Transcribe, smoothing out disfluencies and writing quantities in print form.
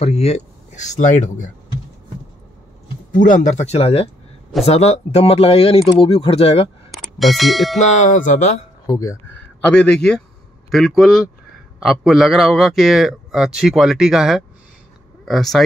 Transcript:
पर ये स्लाइड हो गया, पूरा अंदर तक चला जाए, ज़्यादा दम मत लगाइएगा नहीं तो वो भी उखड़ जाएगा। बस ये इतना ज़्यादा हो गया। अब ये देखिए, बिल्कुल आपको लग रहा होगा कि अच्छी क्वालिटी का है। साइड।